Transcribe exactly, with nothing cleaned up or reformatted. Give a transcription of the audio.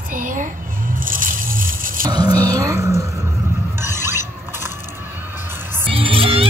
There? There?